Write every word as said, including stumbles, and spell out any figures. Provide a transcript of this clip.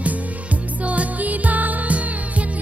Kum so ki bang.